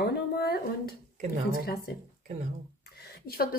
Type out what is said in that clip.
Auch nochmal und ich finde es klasse. Genau. Ich werde